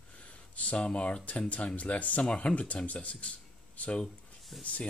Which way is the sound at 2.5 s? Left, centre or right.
Left.